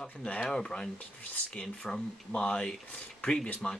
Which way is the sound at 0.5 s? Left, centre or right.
Left.